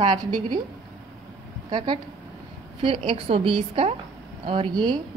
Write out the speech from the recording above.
60 degree का cut, फिर 120 का और ये।